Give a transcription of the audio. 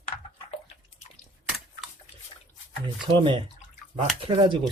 예, 처음에 막 해가지고.